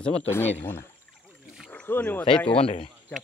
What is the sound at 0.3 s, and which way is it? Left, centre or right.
Speech, left.